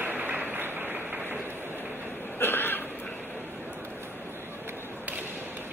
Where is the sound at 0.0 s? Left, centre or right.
Right.